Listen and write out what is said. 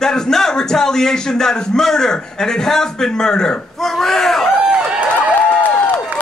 That is not retaliation, that is murder, and it has been murder. For real!